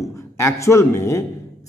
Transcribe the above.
Actual में।